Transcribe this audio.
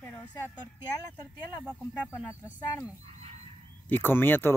Pero, o sea, tortillas, las tortillas las voy a comprar para no atrasarme. Y comía todo.